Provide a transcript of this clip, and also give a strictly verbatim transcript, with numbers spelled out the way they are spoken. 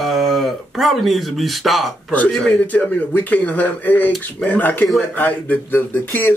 Uh, probably needs to be stopped. Per se. So you mean to tell me that we can't have eggs, man? I can't let I, the, the, the kids.